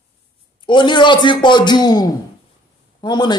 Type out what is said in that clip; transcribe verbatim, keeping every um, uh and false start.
Onírọ́ ti pọ̀ jù. Wọ́n mọ̀.